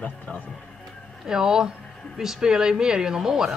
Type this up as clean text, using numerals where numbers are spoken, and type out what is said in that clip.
Bättre alltså. Ja, vi spelar ju mer genom åren.